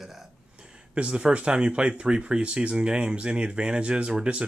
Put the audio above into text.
Good at. This is the first time you played 3 preseason games. Any advantages or disadvantages?